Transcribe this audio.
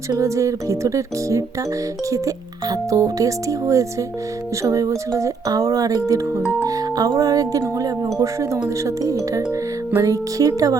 ছিল যে এর ভেতরের ক্ষীরটা খেতে এত টেস্টি হয়েছে, সবাই বলছিল যে আবারও আরেকদিন হবে, আবারও আরেকদিন হলে আমি অবশ্যই তোমাদের সাথে এটার মানে ক্ষীরটা।